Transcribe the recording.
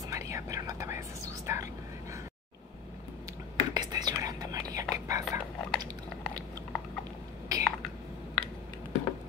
María, pero no te vayas a asustar. ¿Por qué estás llorando, María? ¿Qué pasa? ¿Qué?